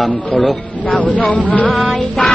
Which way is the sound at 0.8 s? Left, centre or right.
Left.